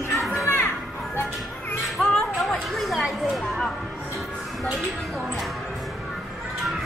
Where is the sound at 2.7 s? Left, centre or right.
Centre.